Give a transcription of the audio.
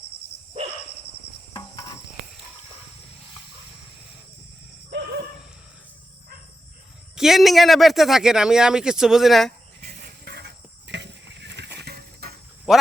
কে নিয়ে না বেরতে থাকেন, আমি আমি কিচ্ছু বুঝি না। ওরা।